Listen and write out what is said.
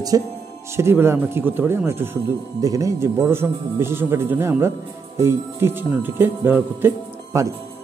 সেটির বেলায় আমরা কী করতে পারি, আমরা একটু শুধু দেখে নেই যে বড় সংখ্যা বেশি সংখ্যাটির জন্য আমরা এই টিক চিহ্নটিকে ব্যবহার করতে পারি।